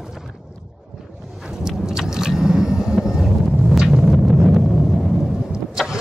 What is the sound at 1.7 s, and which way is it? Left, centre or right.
Vehicle, centre.